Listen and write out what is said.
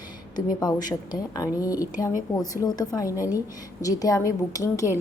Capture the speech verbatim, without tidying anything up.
तुम्ही पाहू शकताय. आणि इथे आम्ही पोहोचलो होतो फायनली, जिथे आम्ही बुकिंग केलं.